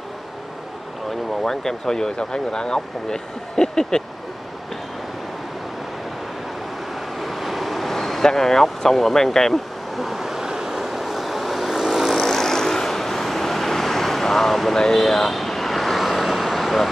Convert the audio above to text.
Nhưng mà quán kem xôi dừa sao thấy người ta ăn ốc không vậy? Chắc ăn ốc xong rồi mới ăn kem. Bên đây.